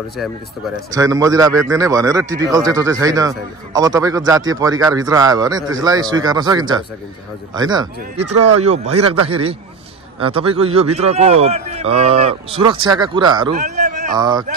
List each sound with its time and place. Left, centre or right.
0.9 s speech: centre
8.2 s speech: right
9.3 s speech: right
13.6 s a sound: right
14.1 s speech: centre